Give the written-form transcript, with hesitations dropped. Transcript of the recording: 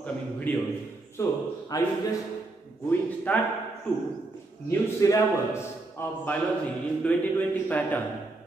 Upcoming videos. So I will just going start to new syllabus of biology in 2020 pattern.